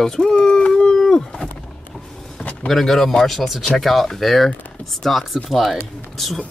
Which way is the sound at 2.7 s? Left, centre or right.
Centre.